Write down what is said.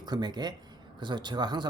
금액에. 그래서 제가 항상.